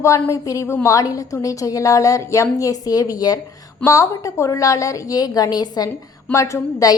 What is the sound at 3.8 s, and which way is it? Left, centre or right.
A woman's voice, left.